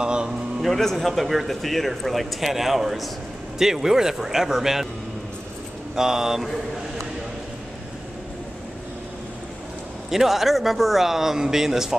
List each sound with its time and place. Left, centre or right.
0.0 s speech: centre
0.6 s speech: centre
5.9 s speech: centre
10.1 s speech: centre